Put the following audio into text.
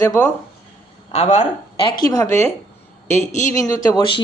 দেব। আবার একইভাবে এই ই বিন্দুতে বসিয়ে।